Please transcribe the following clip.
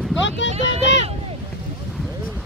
Go, go, go, go!